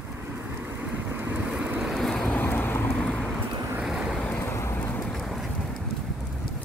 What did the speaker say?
(no speech)